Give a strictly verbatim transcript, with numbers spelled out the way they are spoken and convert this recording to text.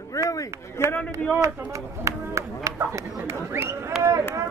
Really? Get under the arc. I'm not.